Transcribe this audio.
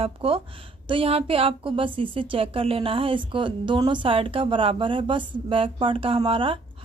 आपको। तो यहाँ पे आपको बस इसे चेक कर लेना है, इसको दोनों साइड का बराबर है, बस बैक पार्ट का हमारा।